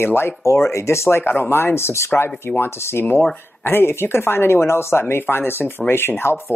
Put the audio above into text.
A like or a dislike, I don't mind. Subscribe if you want to see more. And hey, if you can find anyone else that may find this information helpful,